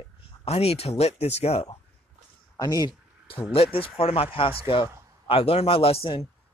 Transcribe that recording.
I need to let this go. I need to let this part of my past go. I learned my lesson.